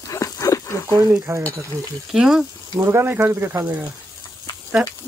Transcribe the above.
ये कोई नहीं खाएगा चटनी। क्यों? मुर्गा नहीं खरीद के खा लेगा। तो।